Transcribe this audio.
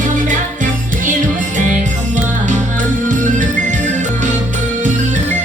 คำรักจากพี่ล้วนแต่คำหวาน